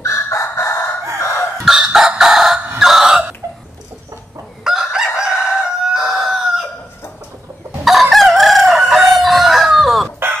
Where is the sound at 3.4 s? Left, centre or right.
Right.